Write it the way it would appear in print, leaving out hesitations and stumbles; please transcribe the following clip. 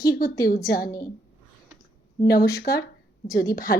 হতেও জানে। নমস্কার। যদি ভালো।